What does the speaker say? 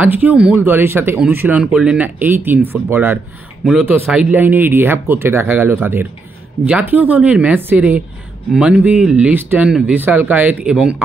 আজকেও মূল দলের সাথে অনুশীলন করলেন না এই তিন ফুটবলার। মূলত সাইডলাইনেই রিহ্যাব করতে দেখা গেল তাদের। জাতীয় দলের ম্যাচ সেরে মনবীর, লিস্টন, বিশাল কায়েত এবং